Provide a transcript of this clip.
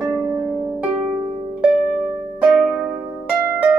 (no speech)